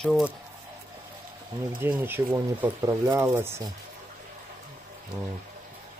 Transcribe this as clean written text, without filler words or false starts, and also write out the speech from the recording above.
Нигде ничего не подправлялось. Вот.